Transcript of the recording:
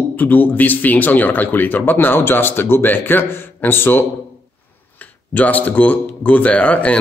To do these things on your calculator. But now just go back, and so just go there.